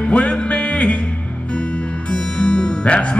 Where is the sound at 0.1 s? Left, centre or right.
Left.